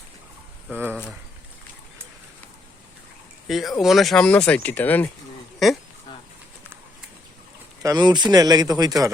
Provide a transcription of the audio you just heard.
এই মানে সামনে সাইডটা না নি? হ্যাঁ, তো আমি উঠছি না, এর লাগি তো কইতে পারলাম।